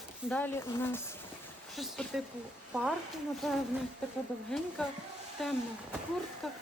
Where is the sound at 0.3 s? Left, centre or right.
Centre.